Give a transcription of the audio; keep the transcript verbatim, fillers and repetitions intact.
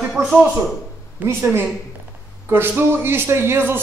I përsosur. Miqtë e mi, kështu ishte Jezus.